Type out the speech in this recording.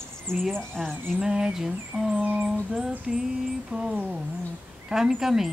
We imagine all the people. Karmicamente.